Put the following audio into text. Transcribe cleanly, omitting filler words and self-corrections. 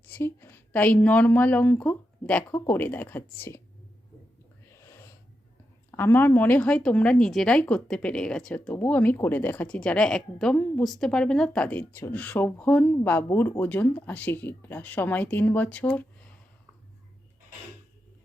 তাই নর্মাল অঙ্ক দেখো করে দেখাচ্ছি। আমার মনে হয় তোমরা নিজেরাই করতে পেরে গেছো, তবুও আমি করে দেখাচ্ছি যারা একদম বুঝতে পারবে না তাদের জন্য। শোভন বাবুর ওজন 80 কিগ্রা, সময় 3 বছর।